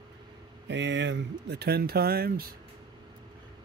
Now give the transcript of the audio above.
And the 10 times.